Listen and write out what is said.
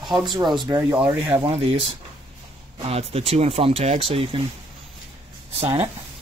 Hugs Rosebear, you already have one of these. It's the to and from tag, so you can sign it.